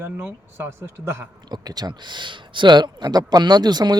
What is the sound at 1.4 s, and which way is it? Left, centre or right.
Speech, right.